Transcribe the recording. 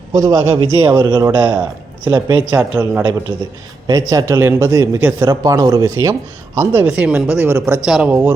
பொதுவாக விஜய் அவர்களோட சில பேச்சாற்றல் நடைபெற்றது. பேச்சாற்றல் என்பது மிக சிறப்பான ஒரு விஷயம். அந்த விஷயம் என்பது இவர் பிரச்சாரம் ஒவ்வொரு.